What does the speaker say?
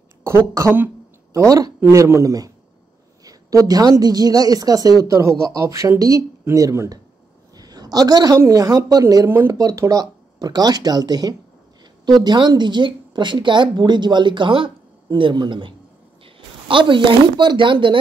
खोखम और निरमंड में। तो ध्यान दीजिएगा, इसका सही उत्तर होगा ऑप्शन डी निरमंड। अगर हम यहाँ पर निरमंड पर थोड़ा प्रकाश डालते हैं तो ध्यान दीजिए, प्रश्न क्या है, बूढ़ी दिवाली कहाँ? निरमंड में। अब यहीं पर ध्यान देना।